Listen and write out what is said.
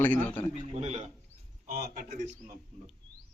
కింద పోతాను. పోనీలే. కట్ట తీసుకుందాం. ఉండు.